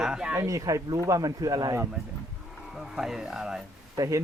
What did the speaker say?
ไม่มีใครรู้ว่ามันคืออะไร ไม่ว่าไฟอะไร แต่เห็น